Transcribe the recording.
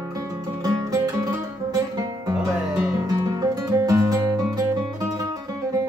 Ole.